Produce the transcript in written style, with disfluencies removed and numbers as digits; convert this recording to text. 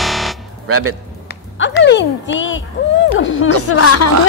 Rabbit. Oh, kelinci. Gemes banget.